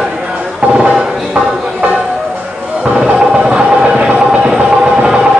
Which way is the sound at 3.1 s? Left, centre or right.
Centre.